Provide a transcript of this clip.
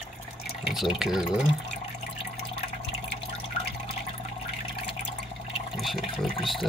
That's okay though. Get shit focused.